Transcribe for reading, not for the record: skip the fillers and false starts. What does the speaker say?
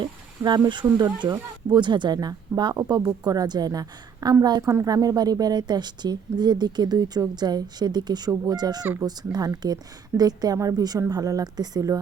গ্রামের সৌন্দর্য বোঝা যায় না বা উপভোগ করা যায় না। আমরা এখন গ্রামের বাড়ি বেড়াইতে আসছি, যেদিকে দুই চোখ যায় সেদিকে সবুজ আর সবুজ ধান ক্ষেত দেখতে আমার ভীষণ ভালো লাগতেছিল।